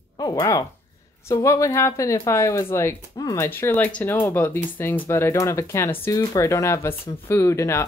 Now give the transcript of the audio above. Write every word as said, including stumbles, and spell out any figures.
Oh, wow. So what would happen if I was like, hmm, I'd sure like to know about these things, but I don't have a can of soup or I don't have a, some food, and I,